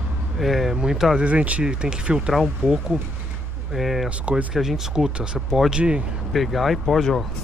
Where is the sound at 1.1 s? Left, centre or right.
Centre.